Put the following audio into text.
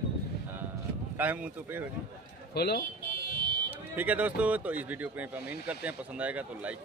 काहे मुँह तो पे हो जी? खोलो। ठीक है दोस्तों, तो इस वीडियो को यहीं पर हम एंड करते हैं। पसंद आएगा तो लाइक।